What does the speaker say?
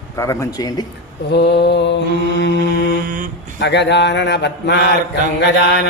ప్రారంభం చేయండి. ఓం అగజానన పద్మార్కం గజాన.